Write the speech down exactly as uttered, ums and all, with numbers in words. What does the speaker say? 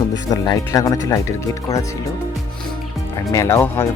সুন্দর সুন্দর লাইট লাগানো ছিল, লাইটের গেট করা ছিল, আর মেলাও হয়।